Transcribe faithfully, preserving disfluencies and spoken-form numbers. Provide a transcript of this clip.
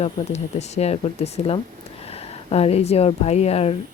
আপনাদের সাথে শেয়ার করতেছিলাম। আর এই যে ওর ভাই আর।